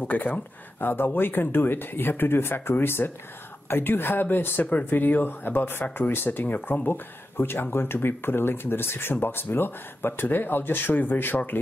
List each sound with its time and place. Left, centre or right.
0.0 s speech: left